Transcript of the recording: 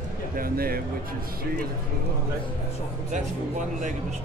Down there, which is, see, that's for one leg of the.